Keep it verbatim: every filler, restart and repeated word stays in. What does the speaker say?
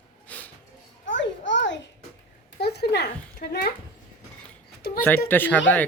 ওই ওই না না। চারটা সাদা।